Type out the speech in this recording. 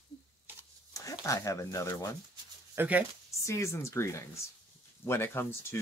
I have another one. Okay. Season's greetings. When it comes to